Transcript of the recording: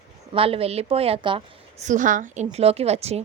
వాళ్ళు వెళ్ళిపోయాక సుహా ఇంట్లోకి వచ్చి.